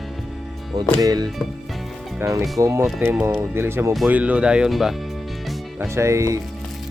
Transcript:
O drill kang nikumot nimo, dili siya mo boylo dayon ba. Na siya'y.